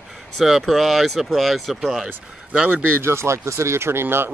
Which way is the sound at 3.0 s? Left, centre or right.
Right.